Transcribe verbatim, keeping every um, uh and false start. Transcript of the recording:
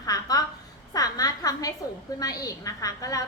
คะ ก็สามารถทำให้สูงขึ้นมาอีกนะคะ ก็แล้ว